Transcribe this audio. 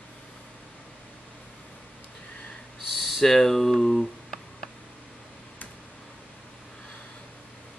So.